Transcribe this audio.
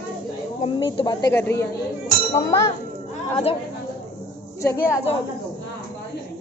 Mummy तो बातें कर रही है। मम्मा आ जाओ, जगह आ जाओ।